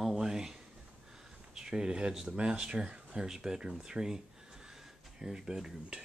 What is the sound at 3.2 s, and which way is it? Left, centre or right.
Speech, centre.